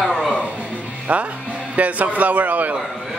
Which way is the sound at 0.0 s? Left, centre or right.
Centre.